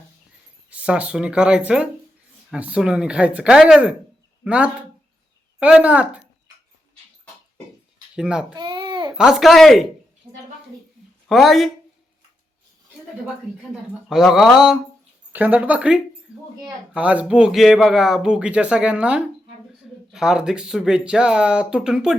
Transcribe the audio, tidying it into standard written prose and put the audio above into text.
सासूनी करायचं आणि सुनानी खायचं. काय ग नाथ? अ नाथ, ही नाथ आज काय आहे? हो आई. आला का खेंदाट भाकरी? आज भोगी आहे बघा. भोगीच्या सगळ्यांना हार्दिक शुभेच्छा. तुटून पड.